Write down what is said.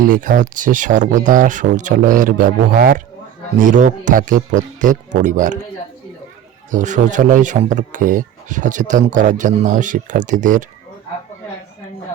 লেখা হচ্ছে, সর্বদা শৌচালয়ের ব্যবহার, নীরব থাকে প্রত্যেক পরিবার। তো শৌচালয় সম্পর্কে সচেতন করার জন্য শিক্ষার্থীদের।